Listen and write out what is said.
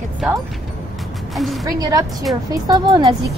Itself, and just bring it up to your face level, and as you